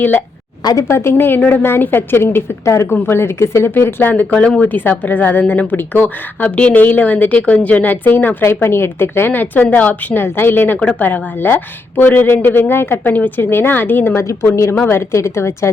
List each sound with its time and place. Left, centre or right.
0.0 s a woman's voice: left
0.8 s a woman's voice: left
1.4 s a woman's voice: left
2.6 s speech: left
2.9 s a woman's voice: left
4.1 s speech: left
4.7 s a woman's voice: left
6.6 s speech: left
6.8 s a woman's voice: left
8.6 s a woman's voice: left
10.2 s a woman's voice: left
10.8 s a woman's voice: left
14.2 s speech: left